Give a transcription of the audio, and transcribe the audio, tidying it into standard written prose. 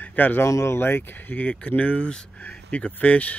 Got his own little lake. You can get canoes. You can fish.